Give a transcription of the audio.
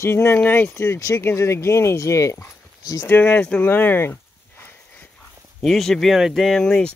She's not nice to the chickens or the guineas yet. She still has to learn. You should be on a damn leash.